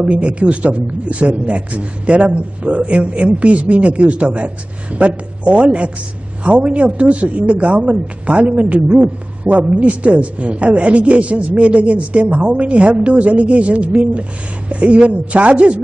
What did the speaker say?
Been accused of certain acts. There are MPs being accused of acts. But all acts, how many of those in the government parliamentary group who are ministers have allegations made against them? How many have those allegations been, even charges?